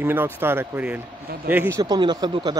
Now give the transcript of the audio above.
Именно вот старая акварель. Да-да. Я их еще помню на ходу, когда